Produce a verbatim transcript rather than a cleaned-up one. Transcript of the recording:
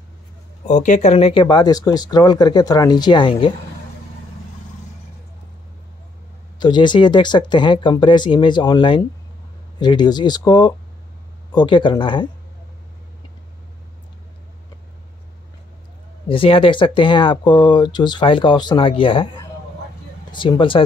Okay करने के बाद इसको स्क्रॉल करके थोड़ा नीचे आएंगे तो जैसे ये देख सकते हैं compress image online reduce, इसको ओके करना है। जैसे यहाँ देख सकते हैं आपको चूज़ फाइल का ऑप्शन आ गया है। सिंपल सा।